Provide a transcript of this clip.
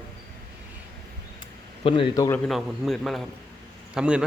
ฝนก็สิตกแล้วพี่น้องฝนมืดมาแล้วครับถ้ามืดมา